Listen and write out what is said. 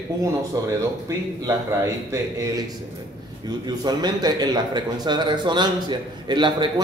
1 sobre 2pi la raíz de L y C. Y usualmente en la frecuencia de resonancia es la frecuencia.